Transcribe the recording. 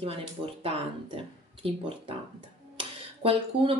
Importante, importante. Qualcuno